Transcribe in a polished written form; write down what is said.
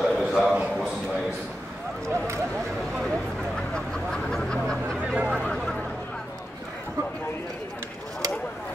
To je Zakon o posebnom registru.